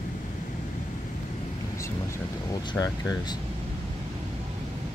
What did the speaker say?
Some look at the old tractors.